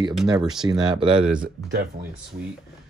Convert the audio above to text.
I've never seen that, but that is definitely a sweet.